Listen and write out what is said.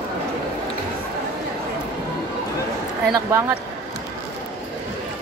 Enak banget.